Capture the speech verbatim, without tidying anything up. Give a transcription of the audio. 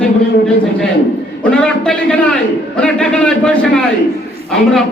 উঠে এসেছেন। ওনার অট্টালিকা নাই, ওনার টাকা নাই, পয়সা নাই। আমরা।